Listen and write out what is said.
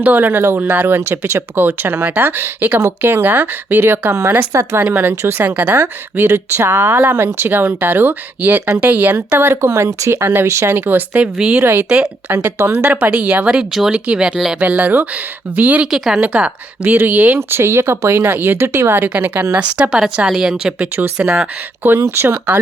ఆందోళనలో ఉన్నారు అని చెప్పి చెప్పుకోవచ్చు అనమాట. ఇక ముఖ్యంగా వీరి యొక్క మనస్తత్వాన్ని మనం చూసాం కదా, వీరు చాలా మంచిగా ఉంటారు. అంటే ఎంతవరకు మంచి అన్న విషయానికి వస్తే వీరు అయితే అంటే తొందరపడి ఎవరి జోలికి వెళ్ళరు. వీరికి కనుక వీరు ఏం చెయ్యకపోయినా ఎదుటి వారు కనుక నష్టపరచాలి అని చెప్పి చూసినా కొంచెం.